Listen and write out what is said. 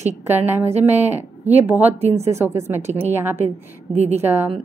ठीक करना है मुझे। मैं ये बहुत दिन से शोकेस में ठीक नहीं। यहाँ पे दीदी का।